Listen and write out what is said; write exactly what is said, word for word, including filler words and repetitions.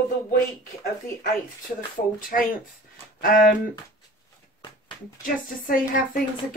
The week of the eighth to the fourteenth, um, just to see how things are